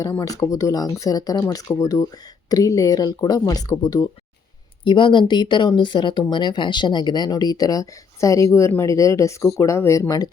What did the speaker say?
ಥರ ಮಾಡಿಸ್ಕೋಬೋದು, ಲಾಂಗ್ ಸರ ಥರ ಮಾಡಿಸ್ಕೋಬೋದು, 3 ಲೇಯರಲ್ಲಿ ಕೂಡ ಮಾಡಿಸ್ಕೋಬೋದು. ಇವಾಗಂತೂ ಈ ಥರ ಒಂದು ಸರ ತುಂಬಾ ಫ್ಯಾಷನ್ ಆಗಿದೆ ನೋಡಿ. ಈ ಥರ ಸ್ಯಾರಿಗೂ ವೇರ್ ಮಾಡಿದ್ದಾರೆ, ಡ್ರೆಸ್ಗೂ ಕೂಡ ವೇರ್ ಮಾಡಿ.